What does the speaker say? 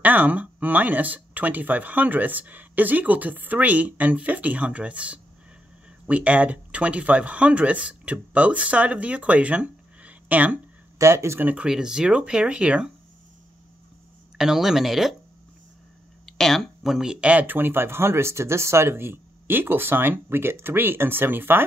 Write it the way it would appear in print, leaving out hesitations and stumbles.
M minus 25 hundredths is equal to 3 and 50 hundredths. We add 25 hundredths to both sides of the equation, and that is going to create a zero pair here and eliminate it. And when we add 25 hundredths to this side of the equal sign, we get 3 and 75.